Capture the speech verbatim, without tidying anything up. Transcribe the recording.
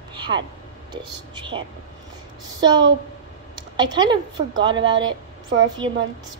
had this channel. So I kind of forgot about it for a few months.